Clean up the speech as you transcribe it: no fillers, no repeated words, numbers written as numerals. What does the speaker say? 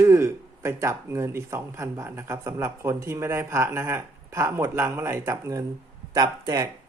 ชื่อไปจับเงินอีก 2,000 บาทนะครับสำหรับคนที่ไม่ได้พระนะฮะพระหมดลังเมื่อไหร่จับเงินจับแจก